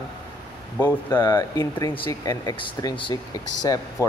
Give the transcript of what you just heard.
Both intrinsic and extrinsic, except for